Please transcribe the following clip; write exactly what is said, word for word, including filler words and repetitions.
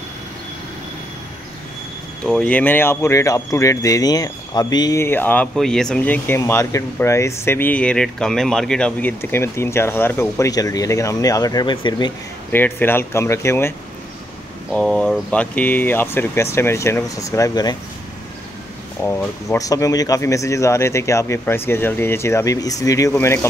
तो ये मैंने आपको rate up to date दे दी है। अभी आप ये समझें कि मार्केट प्राइस से भी ये रेट कम है। मार्केट अभी तकरीबन तीन चार हज़ार रुपये ऊपर ही चल रही है, लेकिन हमने आगा ट्रेडर पे फिर भी रेट फ़िलहाल कम रखे हुए हैं। और बाकी आपसे रिक्वेस्ट है मेरे चैनल को सब्सक्राइब करें। और व्हाट्सअप में मुझे काफ़ी मैसेजेस आ रहे थे कि आपकी प्राइस क्या चल रही है ये चीज़। अभी इस वीडियो को मैंने कम।